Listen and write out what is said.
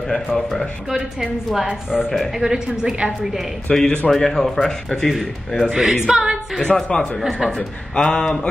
Okay, HelloFresh. Go to Tim's less. Okay. I go to Tim's like every day. So you just want to get HelloFresh? That's easy. Like, that's the easy. Sponsored. It's not sponsored, not sponsored.